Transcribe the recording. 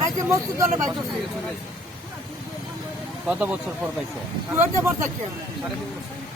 আজকে মসজিদ দলে বাইক করছে। কত বছর পর পাইছে? পুরোতে পর থাকে।